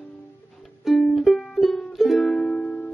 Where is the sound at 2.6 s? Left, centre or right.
Left.